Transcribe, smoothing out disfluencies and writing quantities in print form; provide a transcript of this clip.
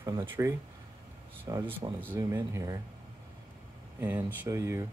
From the tree. So I just want to zoom in here and show you.